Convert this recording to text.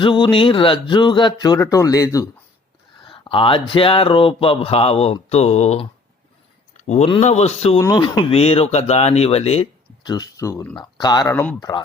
రజ్జువుని రజ్జువుగా చూడటం లేదు. ఆధ్యారోప భావంతో ఉన్న వస్తువును వేరొక దాని వలె చూస్తూ ఉన్నాం. కారణం భ్రాంతి.